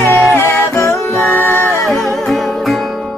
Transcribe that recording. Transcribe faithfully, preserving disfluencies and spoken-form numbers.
Ever learn?